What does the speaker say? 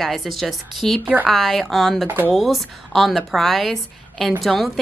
Guys, is just keep your eye on the goals, on the prize, and don't